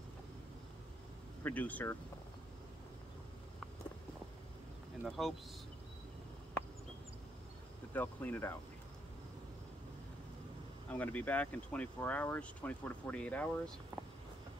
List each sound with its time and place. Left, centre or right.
1.4 s speech: centre
5.0 s speech: centre
7.9 s speech: centre
10.9 s speech: centre